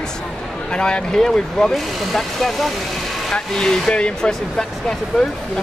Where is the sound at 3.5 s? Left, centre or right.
Centre.